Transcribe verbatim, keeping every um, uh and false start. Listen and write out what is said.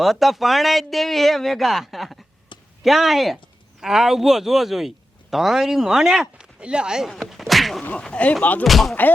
તો પરણાઈ જ દેવી હે મેઘા. ક્યાં હે? આ ઊભો જો જોઈ. તારી મને. એટલે એ એ બાજુ.